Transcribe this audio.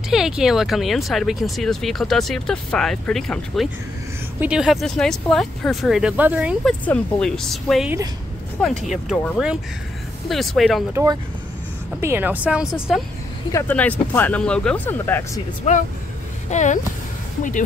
Taking a look on the inside, we can see this vehicle does seat up to 5 pretty comfortably. We do have this nice black perforated leathering with some blue suede, plenty of door room, blue suede on the door, a B&O sound system. You got the nice platinum logos on the back seat as well, and we do